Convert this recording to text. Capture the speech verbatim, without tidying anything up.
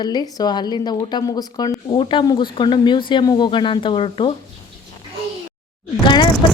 ಅಲ್ಲಿ. ಸೊ ಅಲ್ಲಿಂದ ಊಟ ಮುಗಿಸ್ಕೊಂಡು ಊಟ ಮುಗಿಸ್ಕೊಂಡು ಮ್ಯೂಸಿಯಮ್ಗೆ ಹೋಗೋಣ ಅಂತ ಹೊರಟು. ಗಣಪತಿ.